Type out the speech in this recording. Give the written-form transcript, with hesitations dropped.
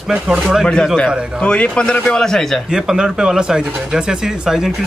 में थोड़ा थोड़ा इंक्रीज होता रहेगा। तो ये 15 रुपये वाला साइज है, ये 15 रुपये वाला साइज है। जैसे जैसे साइज इंक्रीज।